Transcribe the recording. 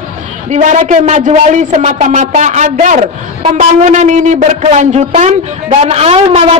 Di wara kai maju wali semata-mata agar pembangunan ini berkelanjutan dan au ma